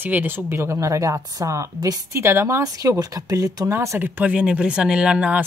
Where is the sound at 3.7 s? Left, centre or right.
Right.